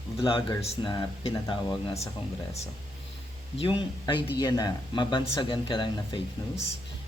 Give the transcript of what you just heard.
Vloggers na pinatawag nga sa Kongreso. Yung idea na mabansagan ka lang na fake news,